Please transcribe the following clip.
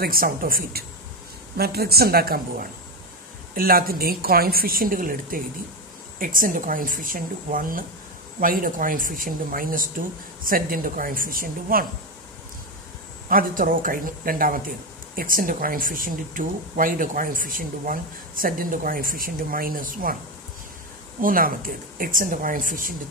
Out of it. Matrix ഉണ്ടാക്കാൻ പോവാണ്. എല്ലാത്തിന്റെയും കോയിഫിഷ്യന്റുകൾ എടുത്ത് എഴുതി. എക്സിന്റെ കോയിഫിഷ്യന്റ് 1, വൈയുടെ കോയിഫിഷ്യന്റ് -2, സെഡിന്റെ കോയിഫിഷ്യന്റ് 1. ആദ്യത്തെ റോ കഴിഞ്ഞു. രണ്ടാമത്തേത് എക്സിന്റെ കോയിഫിഷ്യന്റ് 2, വൈയുടെ കോയിഫിഷ്യന്റ് 1, സെഡിന്റെ കോയിഫിഷ്യന്റ് -1. മൂന്നാമത്തേത് എക്സിന്റെ കോയിഫിഷ്യന്റ്.